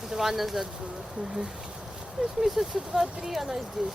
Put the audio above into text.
Два назад было. То есть месяца 2-3 она здесь.